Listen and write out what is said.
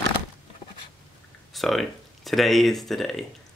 So today is the day.